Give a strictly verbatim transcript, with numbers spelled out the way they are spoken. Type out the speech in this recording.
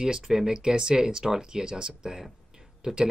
वे में कैसे इंस्टॉल किया जा सकता है। तो चलें।